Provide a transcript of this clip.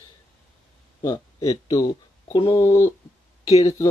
この系列の